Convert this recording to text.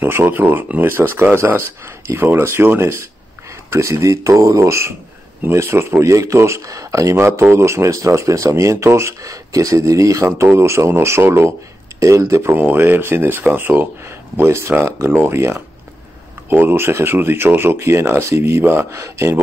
Nosotros, nuestras casas y poblaciones, presidid todos nuestros proyectos, animad todos nuestros pensamientos, que se dirijan todos a uno solo, el de promover sin descanso vuestra gloria. Oh dulce Jesús, dichoso quien así viva en